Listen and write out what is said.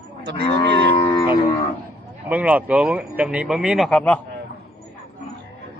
ตำหนิบ่มีเลย ครับผมเบิ่งรอบตัวเบิ่งจำนี้บ่มีเนาะครับเนาะ